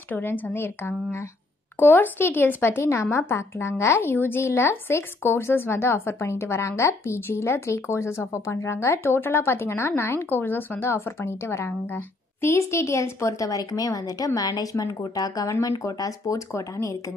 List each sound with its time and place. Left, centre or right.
0.1 s speech: left
2.8 s a woman's voice: left
15.6 s speech: left